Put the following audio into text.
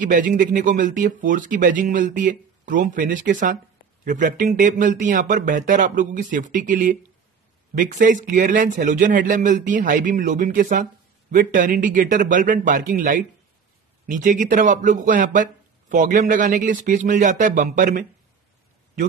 की बैजिंग देखने को मिलती है, फोर्स की बैजिंग मिलती है क्रोम फिनिश के साथ। रिफ्लेक्टिंग टेप मिलती है यहाँ पर बेहतर आप लोगों की सेफ्टी के लिए। Big size clear lens halogen headlamp मिलती है high beam low beam के साथ with turn indicator bulb and parking light. नीचे की तरफ आप लोगों को यहाँ पर फॉग लैम्प लगाने के लिए स्पेस मिल जाता है बम्पर में, जो।